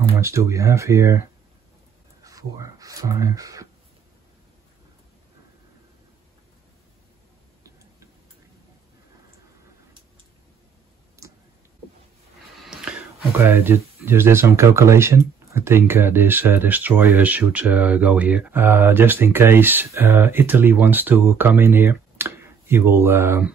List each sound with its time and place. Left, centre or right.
0.2 s speech: centre
2.2 s speech: centre
11.2 s a sound: centre
13.4 s speech: centre